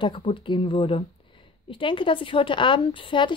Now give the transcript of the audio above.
Da kaputt gehen würde. Ich denke, dass ich heute Abend fertig